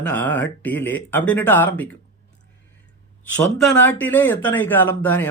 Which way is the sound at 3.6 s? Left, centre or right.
Centre.